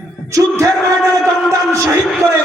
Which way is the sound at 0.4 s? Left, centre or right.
Right.